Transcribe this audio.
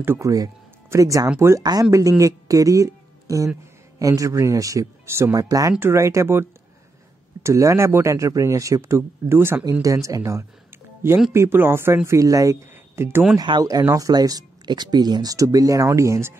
To create. For example, I am building a career in entrepreneurship. So my plan to write about, to learn about entrepreneurship, to do some interns and all. Young people often feel like they don't have enough life experience to build an audience.